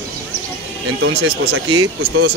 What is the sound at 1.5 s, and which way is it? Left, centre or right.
Speech, right.